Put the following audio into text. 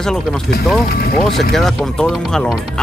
Lo que nos quitó o se queda con todo de un jalón.